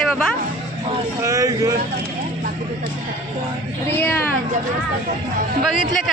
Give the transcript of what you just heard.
बाबा. रिया, बघितले का?